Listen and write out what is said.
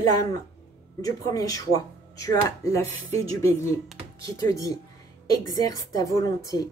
L'âme du premier choix, tu as la fée du bélier qui te dit: exerce ta volonté.